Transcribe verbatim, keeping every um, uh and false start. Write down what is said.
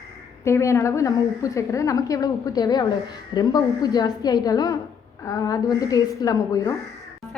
தேவையான அளவு நம்ம உப்பு சேர்க்குறது. நமக்கு எவ்வளோ உப்பு தேவையோ அவ்வளோ. ரொம்ப உப்பு ஜாஸ்தி ஆகிட்டாலும் அது வந்து டேஸ்ட் இல்லாமல் போயிடும்.